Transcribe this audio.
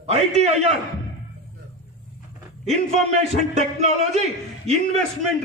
ITIR, information technology investment.